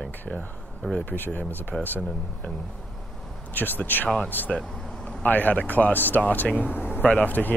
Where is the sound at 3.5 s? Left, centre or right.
Left.